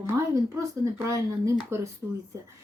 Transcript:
Має, він просто неправильно ним користується.